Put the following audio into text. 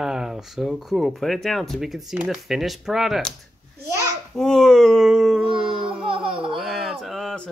So cool. Put it down so we can see the finished product. Yeah. Whoa, that's awesome.